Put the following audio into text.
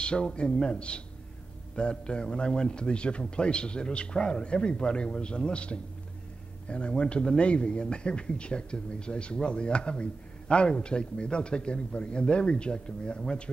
So immense that when I went to these different places, it was crowded. Everybody was enlisting. And I went to the Navy, and they rejected me. So I said, well, the Army will take me. They'll take anybody. And they rejected me. I went through